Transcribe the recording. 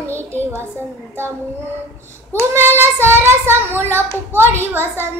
నీటి వసంతము, ఉమెల సరసములపు పొడి వసంతము.